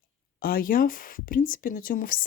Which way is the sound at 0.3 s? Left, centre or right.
Left.